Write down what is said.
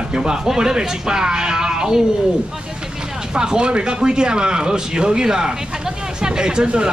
对吧？我无咧卖100啊，哦，100块卖到几点啊？何时何日啦？欸，真的啦。